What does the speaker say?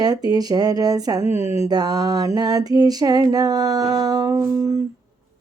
శరసంధానధిషణా.